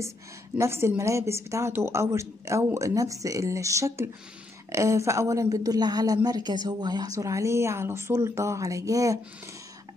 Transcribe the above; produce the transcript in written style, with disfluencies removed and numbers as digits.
نفس الملابس بتاعته أو نفس الشكل، فأولا بتدل على مركز هو هيحصل عليه، على سلطة، على جاه.